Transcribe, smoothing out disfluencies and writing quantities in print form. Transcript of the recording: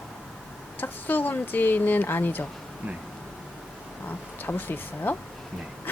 착수금지는 아니죠? 네. 아, 잡을 수 있어요? 네.